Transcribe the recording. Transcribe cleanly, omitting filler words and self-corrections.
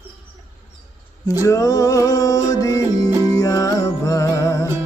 যদি আবার।